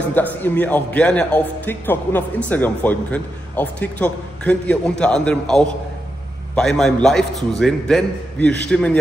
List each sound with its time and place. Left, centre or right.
0.1 s a man's voice: centre